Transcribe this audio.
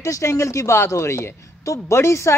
Angle की बात हो रही है, तो बड़ी साइड।